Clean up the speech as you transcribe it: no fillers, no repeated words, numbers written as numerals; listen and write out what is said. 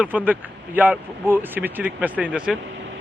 Fındık ya bu simitçilik mesleğindesin?